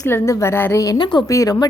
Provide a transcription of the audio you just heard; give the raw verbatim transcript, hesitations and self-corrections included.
இருந்து வராரு. என்ன கோபி, ரொம்ப